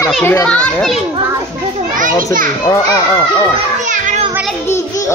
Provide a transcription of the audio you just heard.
Nasulian ne? Bahar sini.